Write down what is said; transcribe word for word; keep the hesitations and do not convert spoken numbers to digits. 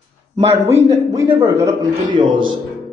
Martin, we, ne- we never got up in videos.